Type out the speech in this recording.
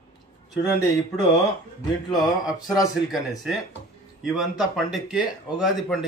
చూడండి, ఇప్పుడు దీంట్లో అప్సరా సిల్క్ అనేసి ఇవంతా పండుగకి, ఉగాది పండుగ.